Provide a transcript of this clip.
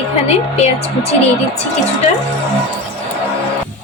এখানে পেঁয়াজ কুচি দিয়ে দিচ্ছি কিছুটা।